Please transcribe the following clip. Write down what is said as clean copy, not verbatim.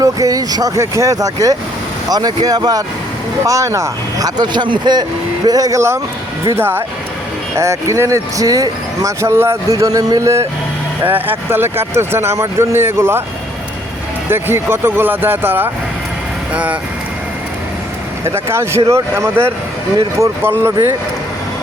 লোকেই শখে খেয়ে থাকে, অনেকে আবার পায় না। হাতের সামনে পেয়ে গেলাম বিধায় কিনে নিচ্ছি। মাশাল্লাহ, দুজনে মিলে একতালে কাটতেছেন আমার জন্য এগুলা। দেখি কতগুলা দেয় তারা। এটা কালশি রোড, আমাদের মিরপুর পল্লবী।